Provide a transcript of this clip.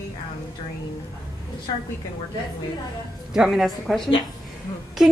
During Shark Week and working with. Do you want me to ask the question? Yeah. Can